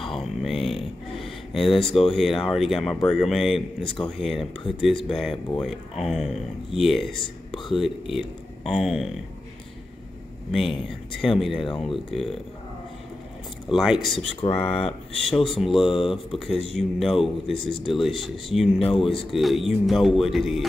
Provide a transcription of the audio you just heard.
Oh man. And let's go ahead. I already got my burger made. Let's go ahead and put this bad boy on. Yes, put it on. Man, tell me that don't look good. Like, subscribe, show some love, because you know this is delicious. You know it's good. You know what it is.